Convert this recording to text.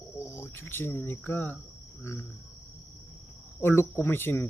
출신이니까 얼룩 고무신.